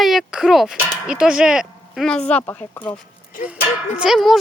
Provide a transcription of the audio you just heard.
Як кров. І теж на запах як кров. Це може.